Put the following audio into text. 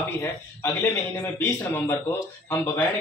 भी है। अगले महीने में 20 नवंबर को हम बबैन।